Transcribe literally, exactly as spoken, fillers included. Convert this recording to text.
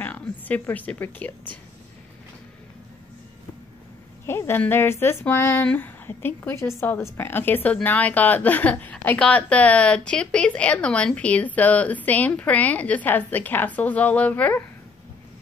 Super, super cute. Okay, then there's this one. I think we just saw this print. Okay, so now I got the I got the two piece and the one piece. So the same print, just has the castles all over.